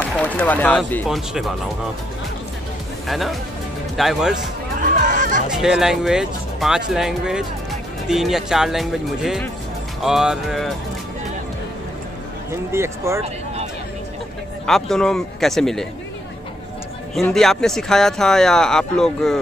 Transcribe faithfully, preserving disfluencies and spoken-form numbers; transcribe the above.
पहुंचने वाले हैं? हाँ, पहुंचने वाला हूँ। हाँ, है ना। डाइवर्स, छः लैंग्वेज, पांच लैंग्वेज, तीन या चार लैंग्वेज मुझे, और हिंदी एक्सपर्ट। आप दोनों कैसे मिले? हिंदी आपने सिखाया था या आप लोग?